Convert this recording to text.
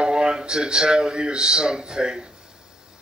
Want to tell you something.